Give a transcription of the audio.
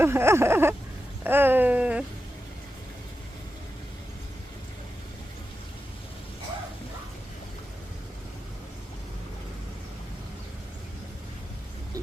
เออ